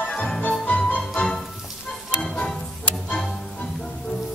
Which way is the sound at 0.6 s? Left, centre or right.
Left.